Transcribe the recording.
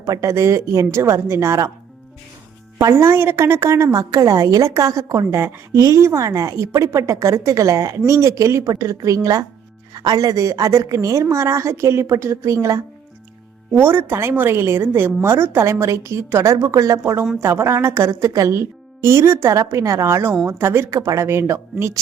பட்டது என்று வருந்தினாராம். பல்லாயிரக்கணக்கான மக்களை இலக்காக கொண்ட இழிவான இப்படிப்பட்ட கருத்துக்களை நீங்க கேள்விப்பட்டிருக்கிறீங்களா? அல்லது அதற்கு நேர்மாறாக கேள்விப்பட்டிருக்கிறீங்களா? ஒரு தலைமுறையிலிருந்து மறு தலைமுறைக்கு தொடர்பு கொள்ளப்படும் தவறான கருத்துக்கள் இரு தரப்பினராலும் தவிர்க்கப்பட வேண்டும்.